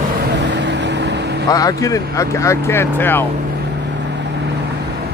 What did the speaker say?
I can't tell.